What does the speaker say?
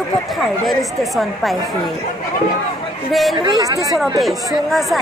পথাৰ rail station পায়হি। Railway ষ্টেচনতেই Chungajan.